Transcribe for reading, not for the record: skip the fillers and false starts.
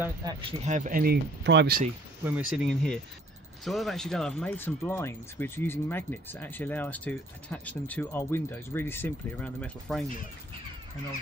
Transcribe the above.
Don't actually have any privacy when we're sitting in here. So what I've actually done, I've made some blinds which using magnets that actually allow us to attach them to our windows really simply around the metal framework. And